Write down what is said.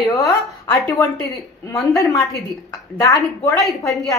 అటువంటి మందనమాట ఇది. దానికి కూడా ఇది పనిచేస్తుంది.